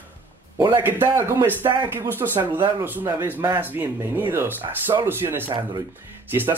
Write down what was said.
Hola, ¿qué tal? ¿Cómo están? Qué gusto saludarlos una vez más. Bienvenidos a Soluciones Android. Si estás